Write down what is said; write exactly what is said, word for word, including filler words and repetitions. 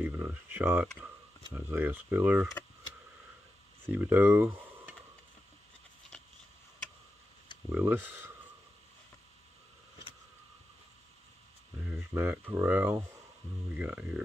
Even a shot. Isaiah Spiller, Thibodeau, Willis. There's Matt Corral. What do we got here?